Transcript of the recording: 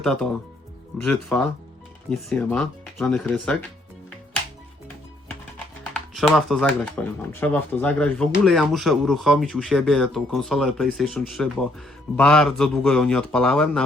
To brzytwa, nic nie ma, żadnych rysek. Trzeba w to zagrać, powiem wam, trzeba w to zagrać. W ogóle ja muszę uruchomić u siebie tą konsolę PlayStation 3, bo bardzo długo ją nie odpalałem.